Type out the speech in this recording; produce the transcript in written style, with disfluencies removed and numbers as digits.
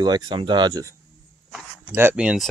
Like some Dodges. That being said,